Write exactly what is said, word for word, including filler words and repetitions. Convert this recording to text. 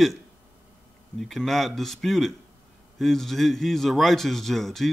It. You cannot dispute it. He's, he's a righteous judge. He's